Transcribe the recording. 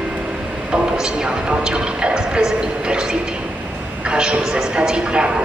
Opóźniony pociąg Ekspres Intercity Kaszub ze stacji Kraków.